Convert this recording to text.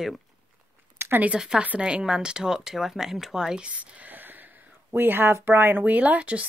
And he's a fascinating man to talk to. I've met him twice. We have Brian Wheeler, just